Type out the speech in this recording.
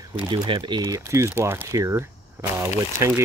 We do have a fuse block here with 10